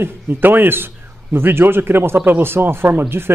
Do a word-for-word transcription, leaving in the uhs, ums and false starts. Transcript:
Então é isso. No vídeo de hoje eu queria mostrar para você uma forma diferente.